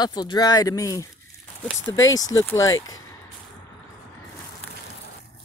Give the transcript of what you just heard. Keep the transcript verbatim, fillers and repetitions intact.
Awful dry to me. What's the base look like?